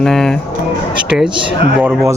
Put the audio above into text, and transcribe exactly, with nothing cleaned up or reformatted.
মানে স্টেজ বর।